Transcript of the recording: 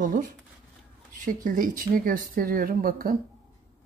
Olur. Şu şekilde içini gösteriyorum, bakın.